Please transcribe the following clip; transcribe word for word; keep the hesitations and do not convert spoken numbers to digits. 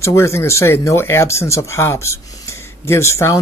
It's a weird thing to say. No absence of hops gives founders.